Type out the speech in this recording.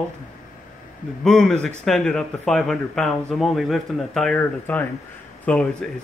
The boom is extended up to 500 pounds. I'm only lifting a tire at a time, so it's